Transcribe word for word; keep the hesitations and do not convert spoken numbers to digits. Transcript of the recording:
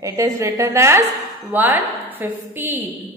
It is written as one fifteen.